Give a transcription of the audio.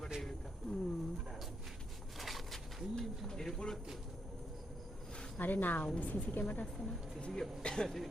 আরে না, ওই সিসি ক্যামেরা আছে না।